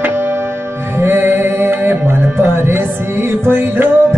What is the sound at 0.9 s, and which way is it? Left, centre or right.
Music, right.